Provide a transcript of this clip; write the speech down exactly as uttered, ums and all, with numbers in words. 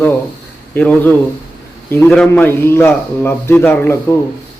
ఈరోజు ఇందిరమ్మ ఇళ్ళ లబ్ధిదారులకు.